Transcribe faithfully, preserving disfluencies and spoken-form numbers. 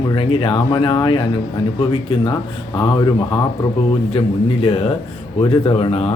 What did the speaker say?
മുഴങ്ങി രാമനായി അനു അനുഭവിക്കുന്ന ആ ഒരു മഹാപ്രഭുവിന്റെ മുന്നിൽ ഒരു തവണ.